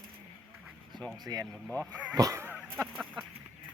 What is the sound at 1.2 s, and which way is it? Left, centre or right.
Speech, right.